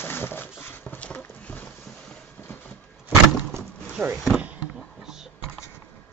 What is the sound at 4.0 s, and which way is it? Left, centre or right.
Speech, centre.